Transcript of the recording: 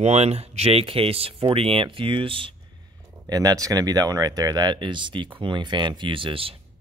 One J-case 40 amp fuse, and that's gonna be that one right there. That is the cooling fan fuses.